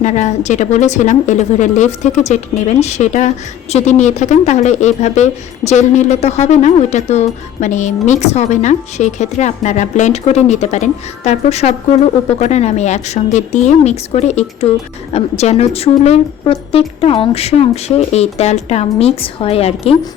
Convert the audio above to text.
আপনারা যেটা বলেছিলাম aloe vera leaf থেকে যেটা নেবেন সেটা যদি নিয়ে থাকেন তাহলে এইভাবে জেল নিলে তো হবে না, ওইটা তো মানে মিক্স হবে না, সেই ক্ষেত্রে আপনারা ব্লেন্ড করে নিতে পারেন। তারপর সবগুলো উপকরণ আমি একসঙ্গে দিয়ে মিক্স করে একটু যেন চুলের প্রত্যেকটা অংশে অংশে এই তেলটা মিক্স হয় আর কি।